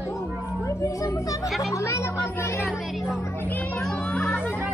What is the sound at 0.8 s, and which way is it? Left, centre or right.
A child's voice, left.